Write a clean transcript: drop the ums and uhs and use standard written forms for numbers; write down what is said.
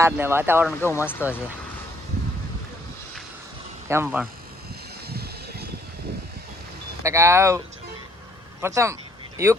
ને વાતાવરણ કેવું મસ્ત છે, કેમ પણ. પ્રથમ યુ.